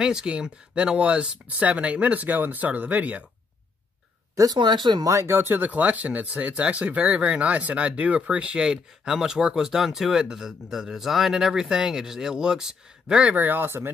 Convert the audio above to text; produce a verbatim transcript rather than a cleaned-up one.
Paint scheme than it was seven, eight minutes ago in the start of the video. This one actually might go to the collection. It's it's actually very, very nice, and I do appreciate how much work was done to it, the, the, the design and everything. It just it looks very, very awesome.